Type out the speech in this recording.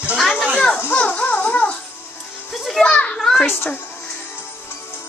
I'm the blue. Ho, ho, ho. Krista.